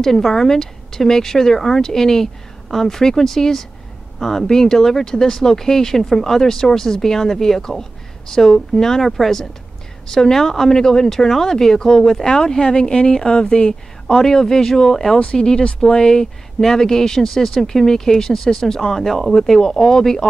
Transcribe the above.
Environment to make sure there aren't any frequencies being delivered to this location from other sources beyond the vehicle. So none are present. So now I'm going to go ahead and turn on the vehicle without having any of the audio-visual, LCD display, navigation system, communication systems on. They will all be